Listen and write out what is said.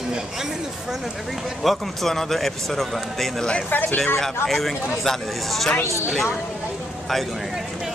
I'm in the front of everybody. Welcome to another episode of Day in the Life. Today we have Aaron Gonzalez. He's a cellist player. How you doing, Aaron?